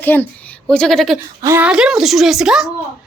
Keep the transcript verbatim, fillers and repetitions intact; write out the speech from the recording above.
দেখেন ওই জায়গাটাকে আর আগের মতো শুরু হয়েছে গা।